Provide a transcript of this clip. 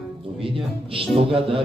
Но видя, что года.